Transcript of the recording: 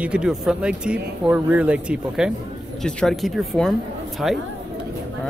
You could do a front leg teep or rear leg teep, okay? Just try to keep your form tight. All